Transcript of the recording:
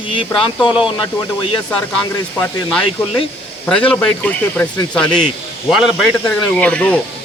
ఈ ప్రాంతంలో ఉన్నటువంటి వైఎస్ఆర్ కాంగ్రెస్ పార్టీ నాయకుల్ని ప్రజలు బయటకు వస్తే ప్రశ్నించాలి, వాళ్ళని బయట తిరగనివ్వకూడదు.